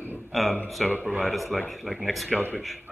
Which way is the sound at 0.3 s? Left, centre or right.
Centre.